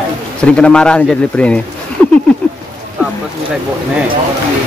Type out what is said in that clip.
Sering kena marah nih jadi livery ini. Apa sih sibuk ini?